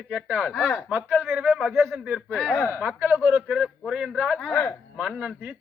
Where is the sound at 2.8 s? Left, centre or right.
Right.